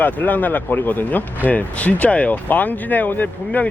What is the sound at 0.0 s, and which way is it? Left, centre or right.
Speech, left.